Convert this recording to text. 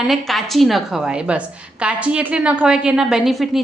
આને કાચી ન ખવાય. બસ, કાચી એટલે ન ખવાય કે એના બેનિફિટની.